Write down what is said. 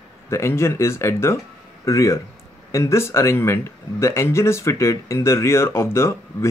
The engine is at the rear. In this arrangement, the engine is fitted in the rear of the vehicle.